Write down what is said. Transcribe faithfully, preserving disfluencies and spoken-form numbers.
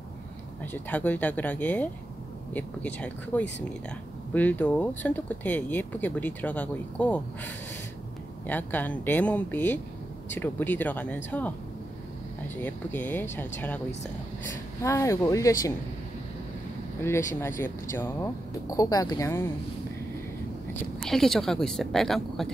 아주 다글다글하게 예쁘게 잘 크고 있습니다. 물도 손톱 끝에 예쁘게 물이 들어가고 있고 약간 레몬빛으로 물이 들어가면서 아주 예쁘게 잘 자라고 있어요. 아, 요거 을려심, 을려심 아주 예쁘죠. 코가 그냥 아주 빨개져 가고 있어요. 빨간 코가.